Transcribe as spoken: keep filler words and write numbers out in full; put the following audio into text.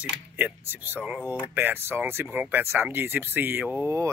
สิบเอ็ด สิบสอง โอ้แปดสองสิบหกแปดสามยี่สิบสี่โอ้